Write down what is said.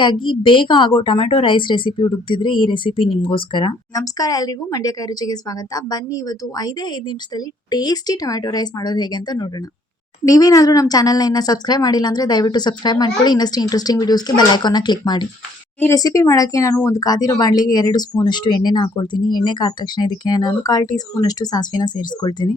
ಆಗಿ ಬೇಗ ಆಗೋ tomato rice recipe ಹುಡುಕ್ತಿದ್ರೆ ಈ ರೆಸಿಪಿ ನಿಮಗೋಸ್ಕರ. ನಮಸ್ಕಾರ ಎಲ್ರಿಗೂ, ಮಂಡ್ಯ ಕೈರುಚಿಗೆ ಸ್ವಾಗತ. ಬನ್ನಿ, ಇವತ್ತು 5 5 ನಿಮಿಷದಲ್ಲಿ tasty tomato rice ಮಾಡೋದು ಹೇಗೆ ಅಂತ ನೋಡೋಣ. ನೀವೇನಾದರೂ ನಮ್ಮ ಚಾನಲ್ನ ಇನ್ನೂ ಸಬ್ಸ್ಕ್ರೈಬ್ ಮಾಡಿಲ್ಲ ಅಂದರೆ ದಯವಿಟ್ಟು ಸಬ್ಸ್ಕ್ರೈಬ್ ಮಾಡ್ಕೊಳ್ಳಿ. ಇನ್ನಷ್ಟು ಇಂಟ್ರೆಸ್ಟಿಂಗ್ ವೀಡಿಯೋಸ್ಗೆ ಬೆಲ್ ಐಕಾನ್ನ ಕ್ಲಿಕ್ ಮಾಡಿ. ಈ ರೆಸಿಪಿ ಮಾಡೋಕ್ಕೆ ನಾನು ಒಂದು ಕಾದಿರೋ ಬಾಣಲಿಗೆ 2 ಸ್ಪೂನಷ್ಟು ಎಣ್ಣೆನ ಹಾಕೊಳ್ತೀನಿ. ಎಣ್ಣೆ ಕಾದ ತಕ್ಷಣ ಇದಕ್ಕೆ ನಾನು 1/4 ಟೀ ಸ್ಪೂನಷ್ಟು ಸಾಸಿವೆನ ಸೇರಿಸ್ಕೊಳ್ತೀನಿ.